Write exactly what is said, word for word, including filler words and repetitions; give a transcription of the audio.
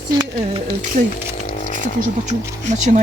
Ці, е, цей, це теж бачу, починає.